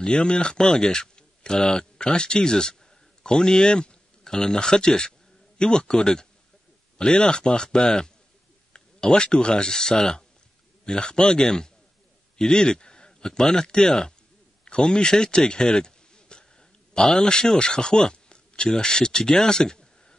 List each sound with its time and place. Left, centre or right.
0.0 s a man's voice: left